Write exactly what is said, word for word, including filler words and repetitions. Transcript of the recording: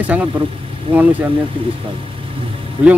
Sangat berkemanusiaannya tinggi sekali. Beliau.